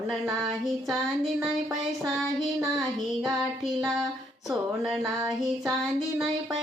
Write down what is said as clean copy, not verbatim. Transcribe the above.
नाही चांदी नाही पैसाही नाही गाठीला, सोनं नाही चांदी नाही.